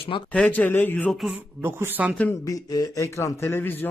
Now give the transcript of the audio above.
TCL 139 santim bir ekran televizyon.